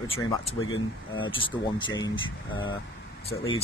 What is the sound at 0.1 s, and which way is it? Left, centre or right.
Speech, centre.